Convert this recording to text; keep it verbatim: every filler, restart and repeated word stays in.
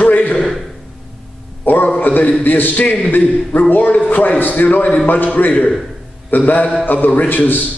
Greater, or the, the esteem, the reward of Christ, the anointing, much greater than that of the riches.